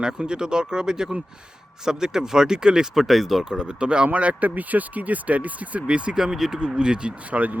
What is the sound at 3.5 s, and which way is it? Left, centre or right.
Speech, right.